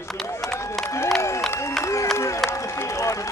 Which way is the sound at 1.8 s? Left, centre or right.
Left.